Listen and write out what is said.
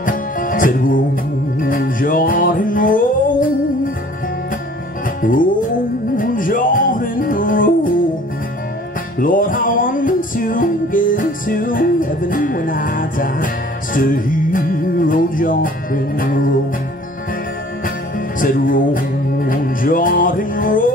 Said roll, Jordan, roll, roll, Jordan, roll. Lord, I want to get to heaven when I die. Still here, old Jordan, roll. Said roll, Jordan, roll.